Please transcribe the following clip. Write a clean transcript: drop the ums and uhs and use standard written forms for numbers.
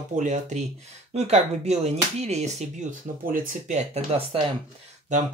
Поле а3. Ну и как бы белые не били, если бьют на поле c5, тогда ставим дамку.